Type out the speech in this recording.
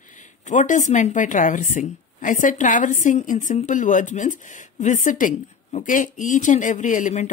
What is meant by traversing? I said traversing in simple words means visiting, okay, each and every element.